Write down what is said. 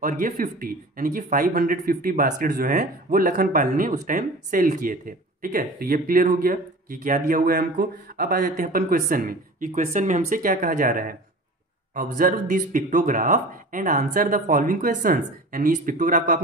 और ये 50, यानी कि 550 बास्केट जो है वो लखनपाल ने उस टाइम सेल किए थे। ठीक है, तो ये क्लियर हो गया कि क्या दिया हुआ है हमको। अब आ जाते हैं अपन क्वेश्चन में कि क्वेश्चन में हमसे क्या कहा जा रहा है। Observe this pictograph and answer the following questions, यानी इस पिक्टोग्राफ को।